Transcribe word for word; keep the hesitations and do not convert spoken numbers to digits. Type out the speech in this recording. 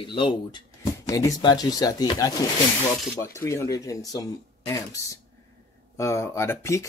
Load. And these batteries, I think I can, can go up to about three hundred and some amps uh, at a peak.